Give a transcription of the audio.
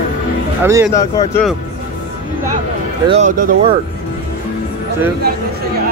I need another card too. You got one. It doesn't work. See? You gotta go show your